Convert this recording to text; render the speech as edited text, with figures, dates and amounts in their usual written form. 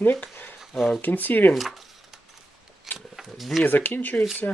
В кінці він дні закінчуються.